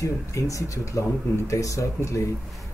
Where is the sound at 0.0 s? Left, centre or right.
Left.